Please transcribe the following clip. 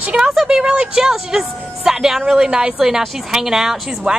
She can also be really chill. She just sat down really nicely. Now she's hanging out. She's wagging.